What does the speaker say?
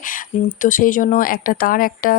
তো সেই জন্য একটা তার একটা।